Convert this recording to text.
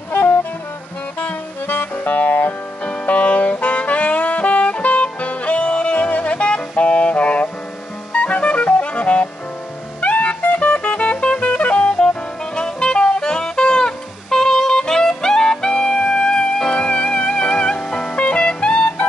(no speech)